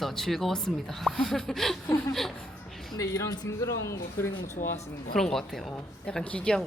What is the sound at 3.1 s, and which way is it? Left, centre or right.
Speech, left.